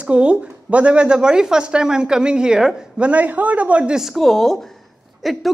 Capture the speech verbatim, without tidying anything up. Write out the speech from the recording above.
School. By the way, the very first time I'm coming here, when I heard about this school, it took